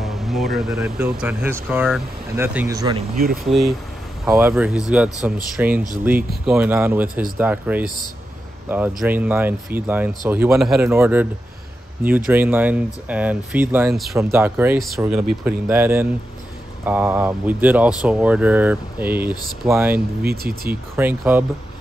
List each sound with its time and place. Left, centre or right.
0.0 s speech: centre
3.4 s speech: centre
20.2 s speech: right
20.9 s speech: centre